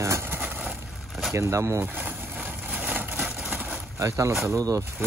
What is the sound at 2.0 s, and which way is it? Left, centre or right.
Vehicle, right.